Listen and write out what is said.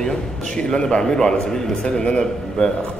الشيء اللي أنا بعمله على سبيل المثال ان أنا.